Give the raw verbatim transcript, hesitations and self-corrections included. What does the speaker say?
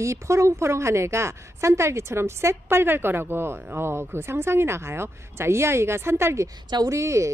이 퍼렁퍼렁한 애가 산딸기처럼 새빨갈 거라고 어, 그 상상이 나가요. 자, 이 아이가 산딸기. 자, 우리.